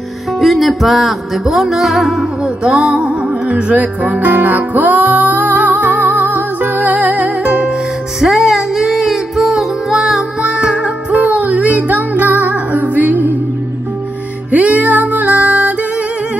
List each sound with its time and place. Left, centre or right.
0.4 s music: centre
3.4 s music: right
8.2 s music: centre
10.4 s music: centre
11.3 s music: right
14.5 s music: right